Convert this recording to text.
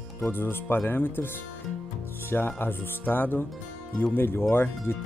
Todos os parâmetros já ajustado e o melhor de